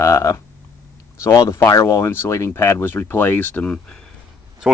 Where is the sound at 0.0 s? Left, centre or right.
Left; by 3.8 s centre.